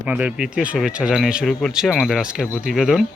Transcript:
আপনাদের প্রীতি ও শুভেচ্ছা জানিয়ে শুরু করছি আমাদের আজকের প্রতিবেদন।